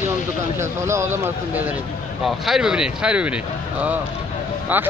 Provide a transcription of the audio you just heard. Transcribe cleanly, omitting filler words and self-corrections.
دکان ساله آدم هستم بیادریم. خیر ببینی، خیر ببینی.